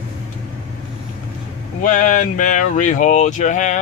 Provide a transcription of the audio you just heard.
When Mary holds your hand.